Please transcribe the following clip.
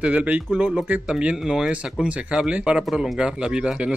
Del vehículo, lo que también no es aconsejable para prolongar la vida de nuestro.